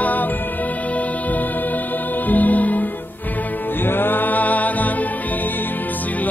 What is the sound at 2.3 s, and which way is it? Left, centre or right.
Music, left.